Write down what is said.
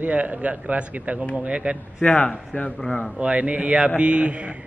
Agak keras kita ngomong ya kan. Siap, siap, Prof. Wah, ini IABI.